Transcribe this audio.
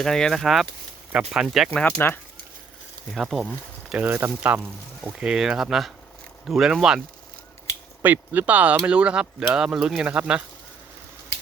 กันอีกแล้วนะครับ กับพันแจ็คนะครับนะ นี่ครับผมเจอต่ำๆโอเคนะครับนะ ดูแล้วน้ำหวาน ปิบหรือเปล่าไม่รู้นะครับ เดี๋ยวเรามาลุ้นกันนะครับนะ